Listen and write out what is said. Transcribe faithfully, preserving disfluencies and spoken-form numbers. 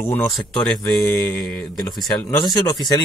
Algunos sectores de, del oficial, no sé si el oficialismo.